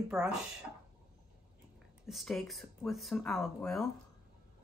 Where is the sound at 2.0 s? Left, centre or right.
Centre.